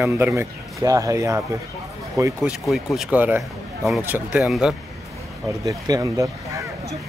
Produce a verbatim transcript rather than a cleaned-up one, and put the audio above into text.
अंदर में क्या है यहाँ पे, कोई कुछ कोई कुछ कह रहा है। हम लोग चलते हैं अंदर और देखते हैं अंदर।